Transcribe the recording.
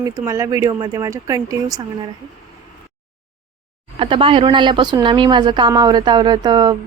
मी तुम्हाला व्हिडिओमध्ये माझ्या कंटिन्यू सांगणार आहे. आता बाहेरून आल्यापासून ना मी माझं काम आवरत आवरत.